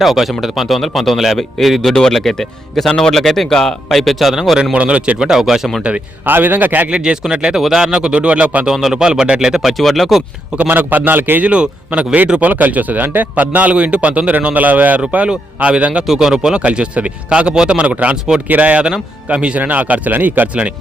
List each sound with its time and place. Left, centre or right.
0.0 s speech: centre
4.7 s speech: right
5.3 s speech: centre
6.2 s a man's voice: right
6.9 s speech: centre
8.7 s speech: centre
9.7 s speech: centre
10.7 s a man's voice: right
11.4 s speech: right
12.4 s a man's voice: right
15.3 s speech: centre
16.0 s speech: centre
16.6 s a man's voice: right